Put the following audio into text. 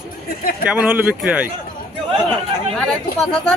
কেমন হলে বিক্রি হয়? আর একটু 5,000।